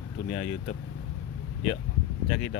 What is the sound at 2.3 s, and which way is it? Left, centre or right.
Speech, left.